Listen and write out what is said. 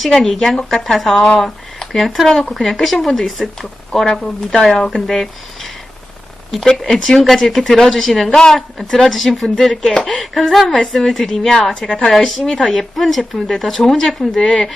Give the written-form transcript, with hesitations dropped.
시간 얘기한 것 같아서 그냥 틀어놓고 그냥 끄신 분도 있을 거라고 믿어요. 근데 지금까지 이렇게 들어주신 분들께 감사한 말씀을 드리며 제가 더 열심히 더 예쁜 제품들, 더 좋은 제품들.